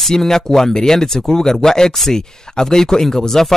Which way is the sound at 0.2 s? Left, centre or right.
Centre.